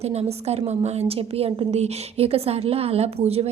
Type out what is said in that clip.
నమస్కారం అమ్మ అని చెప్పి అంటుంది. ఇక సరళ అలా పూజ.